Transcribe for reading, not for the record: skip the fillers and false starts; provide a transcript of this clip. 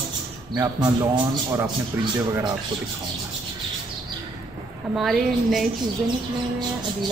मैं अपना लॉन और अपने परिंदे वगैरह आपको दिखाऊंगा। हमारे नए चूज़े निकले हुए हैं। अदीला।